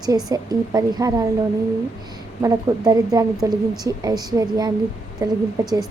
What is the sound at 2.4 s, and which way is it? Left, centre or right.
Speech, centre.